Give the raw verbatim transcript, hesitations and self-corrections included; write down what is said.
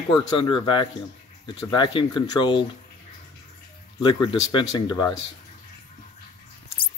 Works under a vacuum. It's a vacuum controlled liquid dispensing device.